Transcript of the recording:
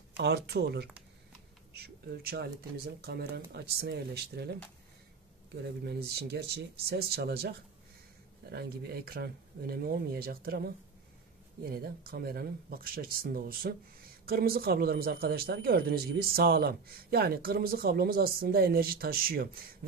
Artı olur. Şu ölçü aletimizin kameranın açısına yerleştirelim. Görebilmeniz için. Gerçi ses çalacak. Herhangi bir ekran önemi olmayacaktır ama yeniden kameranın bakış açısında olsun. Kırmızı kablolarımız arkadaşlar gördüğünüz gibi sağlam. Yani kırmızı kablomuz aslında enerji taşıyor.